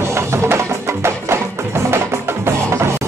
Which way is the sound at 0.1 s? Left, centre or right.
Right.